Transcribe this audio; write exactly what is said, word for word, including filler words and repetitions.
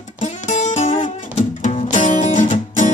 (no speech)